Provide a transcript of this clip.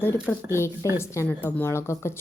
അതൊരു പ്രത്യേക ടേസ്റ്റാണ് കേട്ടോ. മുളകൊക്കെ.